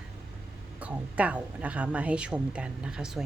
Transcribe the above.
ของเก่านะคะมาให้ชมกันนะคะสวย